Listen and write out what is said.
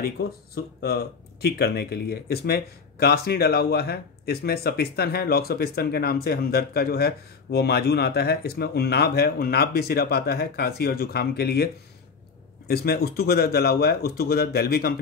को ठीक करने के लिए। इसमें कासनी डला हुआ है, इसमें सपिस्तन है, लॉक सपिस्तन के नाम से हमदर्द का जो है वो माजून आता है। इसमें उन्नाब है, उन्नाब भी सिरप आता है खांसी और जुकाम के लिए। इसमें उस्तुखदर्द डला हुआ है, उस्तुखदर्द देलवी कंपनी।